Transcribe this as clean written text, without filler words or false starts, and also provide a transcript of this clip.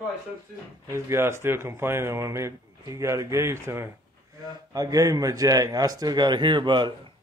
This guy's still complaining when he got it gave to him. Yeah. I gave him a jack. I still got to hear about it.